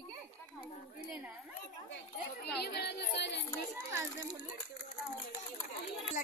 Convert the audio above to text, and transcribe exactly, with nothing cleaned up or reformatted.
ये लेना है ना?